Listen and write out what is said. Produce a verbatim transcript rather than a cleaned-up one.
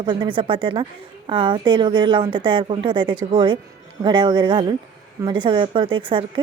तोपर्यंत मी चपात्याला तेल वगैरे लावून ते तयार करून ठेवत आहे, त्याचे गोळे घड्या वगैरे घालून, म्हणजे सगळं परत एकसारखे.